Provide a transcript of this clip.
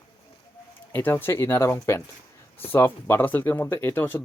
এটা হচ্ছে ইনার এবং pant, soft butter সিল্কের মধ্যে। এটা হচ্ছে।